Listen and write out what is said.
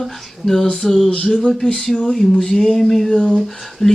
с живописью и музеями.